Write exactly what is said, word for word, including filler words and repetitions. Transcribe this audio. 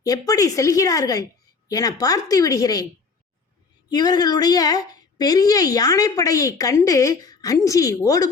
எப்படி செல்கிறார்கள் என பார்த்து விடுகிறேன். இவர்களுடைய பெரிய யானைப்படையை கண்டு அஞ்சி ஓடு.